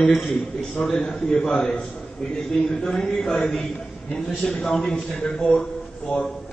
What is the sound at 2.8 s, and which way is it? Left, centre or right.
A man's voice, centre.